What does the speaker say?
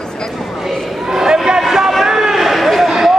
Hey, we got to drop in!